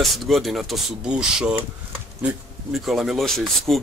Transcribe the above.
10 godina, to su Bušo, Nikola Milošević, Skubi.